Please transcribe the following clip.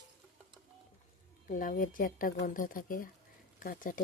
লাউয়ের যে একটা গন্ধ থাকে কাঁচাতে।